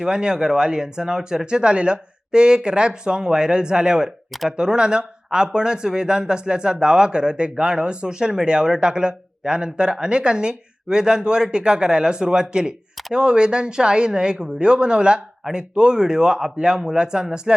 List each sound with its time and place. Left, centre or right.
0.0 s speech: centre